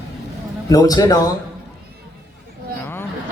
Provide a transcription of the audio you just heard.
หนูชื่อน้อง